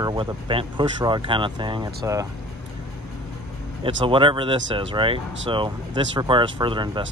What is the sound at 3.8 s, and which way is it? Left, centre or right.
Speech, centre.